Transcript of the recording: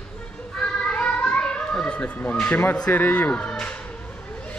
Haideți să ne filmăm. Chemat SRI-ul.